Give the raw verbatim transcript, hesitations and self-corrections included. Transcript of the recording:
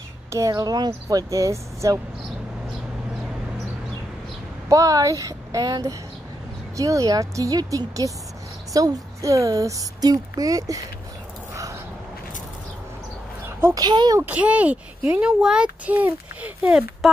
Get along for this. So bye. And Julia, do you think it's so uh, stupid? Okay, okay. You know what? Uh, bye.